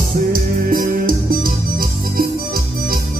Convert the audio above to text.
Você.